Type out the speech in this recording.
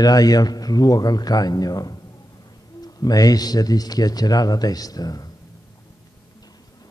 Al tuo calcagno, ma essa ti schiaccerà la testa.